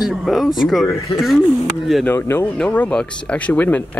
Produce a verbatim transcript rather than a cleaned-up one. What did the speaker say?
Mouse card, dude. Yeah, no, no, no Robux. Actually, wait a minute.